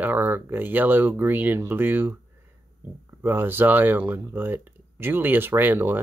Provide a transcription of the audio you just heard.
Or yellow, green, and blue Zion, but Julius Randle.